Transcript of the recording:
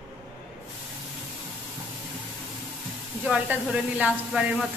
জলটা ধরে নি লাস্ট বারের মতো।